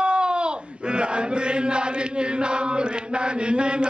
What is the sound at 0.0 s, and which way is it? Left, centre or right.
Chant, right.